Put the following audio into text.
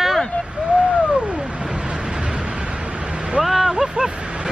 Waouh, wouf, wouf.